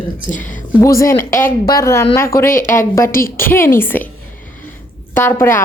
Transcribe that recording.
বুঝেন, একবার রান্না করে এক বাটি খেয়ে নিছে, তারপরে।